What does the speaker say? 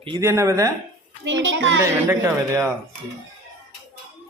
இது என்ன விதை? வெண்டைக்காய். வெண்டைக்காய் விதையா? சரி.